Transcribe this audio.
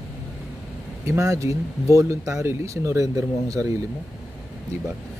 Imagine, voluntarily sinurrender mo ang sarili mo, di ba?